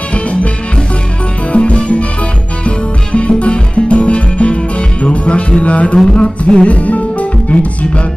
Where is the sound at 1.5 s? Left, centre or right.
Left.